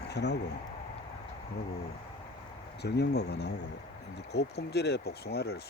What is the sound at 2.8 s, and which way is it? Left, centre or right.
Speech, left.